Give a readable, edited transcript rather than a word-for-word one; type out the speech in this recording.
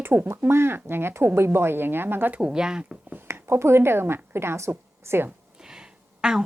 ถูกมากๆ อย่างเงี้ยถูกบ่อยๆ อย่างเงี้ยมันก็ถูกยาก เพราะพื้นเดิมอ่ะคือดาวศุกร์เสื่อม อ้าว